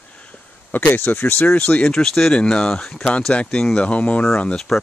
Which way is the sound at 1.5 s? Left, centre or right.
Left.